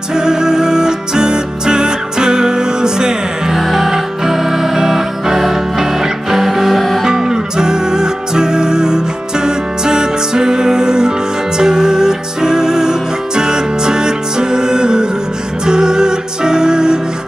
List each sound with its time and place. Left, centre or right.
0.1 s music: right
3.5 s music: centre
7.1 s music: centre